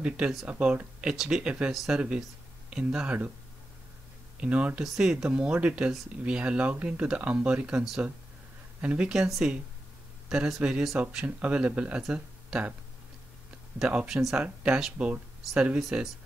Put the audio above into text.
Details about HDFS service in the Hadoop. In order to see the more details, we have logged into the Ambari console and we can see there is various options available as a tab. The options are dashboard, services,